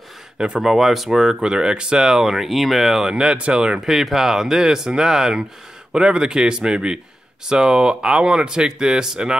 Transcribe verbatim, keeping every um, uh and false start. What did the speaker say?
And for my wife's work with her Excel and her email and NetTeller and PayPal and this and that and whatever the case may be. So I want to take this and I